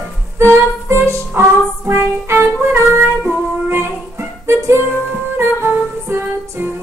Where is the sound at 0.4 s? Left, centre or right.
Right.